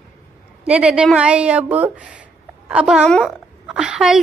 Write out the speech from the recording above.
Ne dedim? Hay अब हम।